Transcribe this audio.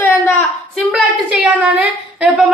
എന്താ സിമ്പിളായിട്ട് ചെയ്യാന്നാണ് ഇപ്പം.